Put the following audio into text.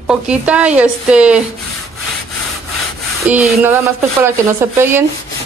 Poquita y nada más pues para que no se peguen.